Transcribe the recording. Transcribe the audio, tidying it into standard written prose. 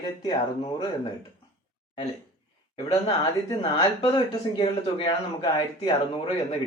1600 എന്ന് കിട്ടും അല്ലേ? ഇവിടെ നിന്ന് ആദ്യത്തെ 40 ഒറ്റ സംഖ്യകളുടെ തുകയാണ് നമുക്ക് 1600 എന്ന്.